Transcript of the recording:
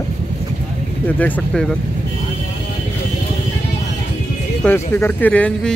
ये देख सकते हैं इधर। तो स्पीकर की रेंज भी।